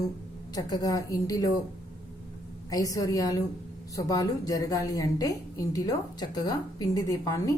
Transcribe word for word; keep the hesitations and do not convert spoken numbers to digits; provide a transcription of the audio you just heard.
చక్కగా ఇంటిలో ఐశ్వర్యాలు, శుభాలు జరగాలి అంటే ఇంటిలో చక్కగా పిండి దీపాన్ని.